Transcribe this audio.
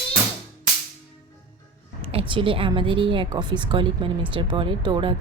Actually আমাদেরই এক office colleague মানে মিস্টার পলের, তো ওরা।